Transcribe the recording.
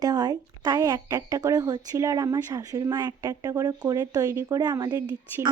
হয়, তাই একটা একটা করে হচ্ছিল। আর আমার শাশুড়ি মা একটা একটা করে করে তৈরি করে আমাদের দিচ্ছিল।